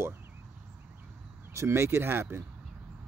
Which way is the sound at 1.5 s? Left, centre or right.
Right.